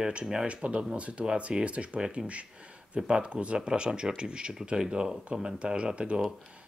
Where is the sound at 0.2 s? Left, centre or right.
Centre.